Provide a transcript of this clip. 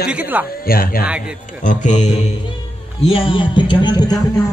Dikit lah. Ya. Nah, gitu. Oke. Iya, pegangan-pegangan.